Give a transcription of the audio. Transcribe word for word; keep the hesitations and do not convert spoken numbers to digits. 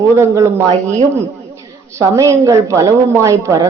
பூதங்களுமாகியும் சமயங்கள் பலவுமாய் பர.